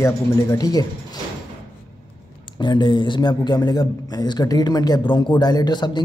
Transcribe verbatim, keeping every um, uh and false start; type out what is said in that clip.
आपको मिलेगा, ठीक है। एंड इसमें आपको क्या मिलेगा, इसका ट्रीटमेंट क्या है, ब्रोंको डायलेटर सब देंगे।